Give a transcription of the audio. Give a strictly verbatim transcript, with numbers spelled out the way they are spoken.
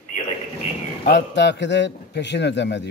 Direkt gegenüber. Alttaki de peşin ödeme diyor.